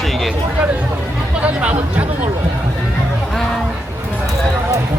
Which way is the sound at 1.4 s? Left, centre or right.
Right.